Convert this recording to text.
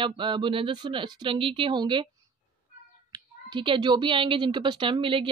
बुनियादी सतरंगी के होंगे, ठीक है, जो भी आएंगे जिनके पास स्टैम्प मिलेगी।